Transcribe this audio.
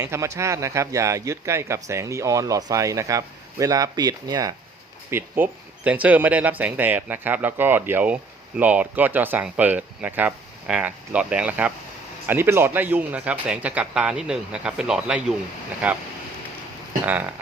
งธรรมชาตินะครับ อย่ายึดใกล้กับแสงนีออนหลอดไฟนะครับ เวลาปิดเนี่ย ปิดปุ๊บเซนเซอร์ไม่ได้รับแสงแดดนะครับ แล้วก็เดี๋ยวหลอดก็จะสั่งเปิดนะครับ หลอดแดงแล้วครับ อันนี้เป็นหลอดไล่ยุงนะครับ แสงจะกัดตานิดนึงนะครับ เป็นหลอดไล่ยุงนะครับ